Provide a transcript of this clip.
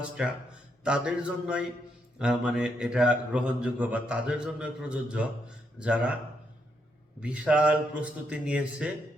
তাদের জন্যই মানে এটা গ্রহণযোগ্য বা তাদের জন্যই প্রযোজ্য যারা বিশাল প্রস্তুতি নিয়েছে।